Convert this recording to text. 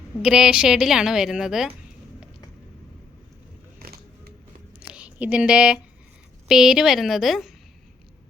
Grey ഷെയ്ഡിലാണ് വരുന്നത്. ഇതിന്റെ പേര് വരുന്നത്.